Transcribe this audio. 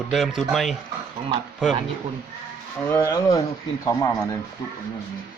ตรเดิมสูตรใหม่ ของหมัก เพิ่ม อาหารญี่ปุ่น เอาเลยเอาเลยกินข้าวมามาเนี่ยซุปอันนี้